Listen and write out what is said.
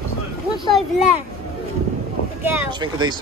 What's over there? The girl. What do you think of these?